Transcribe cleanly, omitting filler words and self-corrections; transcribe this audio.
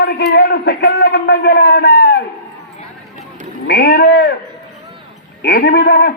7 సెకండ్ల ముందంజలో ఉన్నారు. మీరు 8వ.